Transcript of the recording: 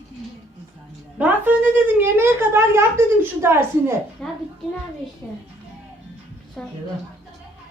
Ben sana ne dedim? Yemeğe kadar yap dedim şu dersini. Ya bitti neredeyse. Sen.